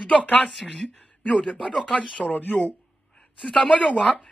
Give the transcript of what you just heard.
Dorcas rí, mi ò dẹ̀ bá Dorcas sọ̀rọ̀ rí o. Sister Mọ́yọ̀wá.